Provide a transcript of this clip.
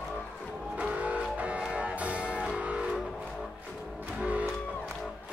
(no speech)